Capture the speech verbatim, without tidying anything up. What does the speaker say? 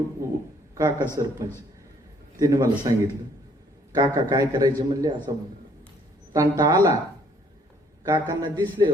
काका सरपंच, तिने मला सांगितलं, काका काय करायचे म्हणले, असा तंटा आला, काकांना दिसले.